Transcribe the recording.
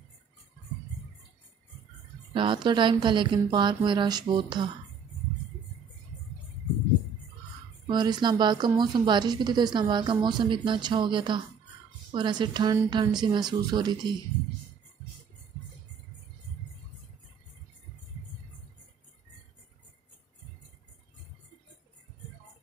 रात का टाइम था लेकिन पार्क में रश बहुत था। और इस्लामाबाद का मौसम, बारिश भी थी तो इस्लामाबाद का मौसम भी इतना अच्छा हो गया था और ऐसे ठंड ठंड सी महसूस हो रही थी।